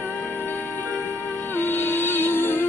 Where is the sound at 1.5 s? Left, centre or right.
Left.